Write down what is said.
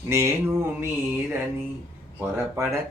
నేను మీరని పొరపడ.